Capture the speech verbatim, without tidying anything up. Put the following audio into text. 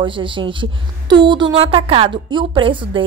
Gente, tudo no atacado. E o preço dele.